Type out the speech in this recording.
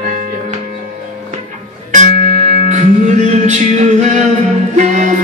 Couldn't you have left?